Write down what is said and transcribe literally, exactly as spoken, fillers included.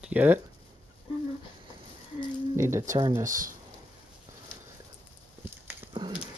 Do you get it? Need to turn this.